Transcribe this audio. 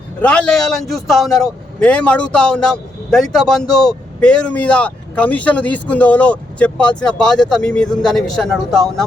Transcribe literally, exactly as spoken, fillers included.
రాళ్ళేయాలని చూస్తూ ఉన్నారు. మేము అడుగుతా ఉన్నాం, దళిత బంధు పేరు మీద కమిషన్ తీసుకుందో చెప్పాల్సిన బాధ్యత మీ మీద ఉందనే విషయాన్ని అడుగుతా ఉన్నాం.